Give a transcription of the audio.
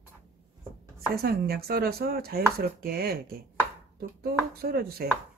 새성익량 썰어서 자연스럽게 이렇게 뚝뚝 썰어주세요.